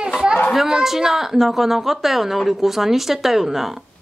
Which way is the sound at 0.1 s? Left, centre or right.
Centre.